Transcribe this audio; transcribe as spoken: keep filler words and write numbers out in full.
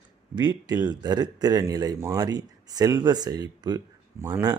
வீட்டில் தரித்திர நிலை மாறி செல்வ செழிப்பு, மன.